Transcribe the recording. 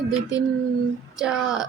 দুই তিনটা।